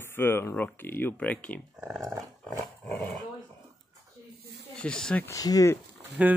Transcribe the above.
Fur, Rocky, you break him. She's so cute.